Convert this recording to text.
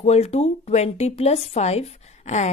Equal to 20 plus 5 and.